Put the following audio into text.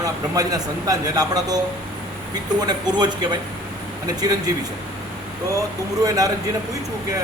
બ્રહ્માજીના સંતાન છે, એટલે આપણા તો પિતૃ અને પૂર્વજ કહેવાય અને ચિરંજીવી છે. તો તુમરુએ નારદજીને પૂછ્યું કે